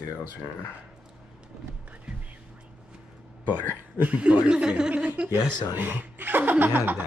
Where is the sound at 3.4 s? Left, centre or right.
Right.